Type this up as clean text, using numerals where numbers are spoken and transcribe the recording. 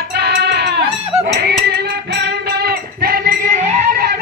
ವೈರಿನ ಕಂಡು ತೆಲಿಗೆ.